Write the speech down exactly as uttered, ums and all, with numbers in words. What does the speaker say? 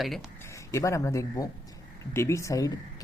সাইডে। এবার আমরা দেখব ডেবিট সাইড।